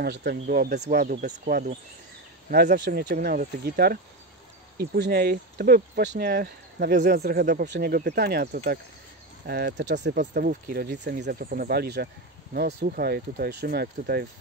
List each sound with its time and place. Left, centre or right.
0.0 s speech: right
9.5 s speech: right